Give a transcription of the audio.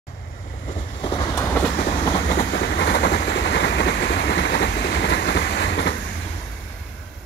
(no speech)